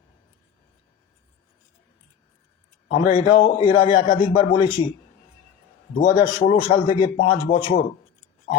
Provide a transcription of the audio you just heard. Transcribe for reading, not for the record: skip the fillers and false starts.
আমরা এটাও এর আগে একাধিকবার বলেছি, 2016 সাল থেকে 5 বছর।